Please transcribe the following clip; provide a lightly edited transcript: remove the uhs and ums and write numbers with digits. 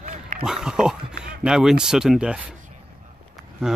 Wow, now we're in sudden death.